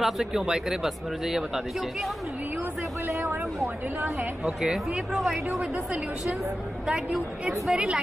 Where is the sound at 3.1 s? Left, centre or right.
Right.